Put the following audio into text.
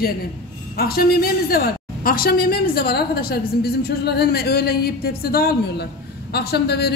Akşam yemeğimiz de var. Akşam yemeğimiz de var arkadaşlar bizim. Bizim çocuklar hemen öğlen yiyip tepsi dağılmıyorlar. Akşam da veriyor.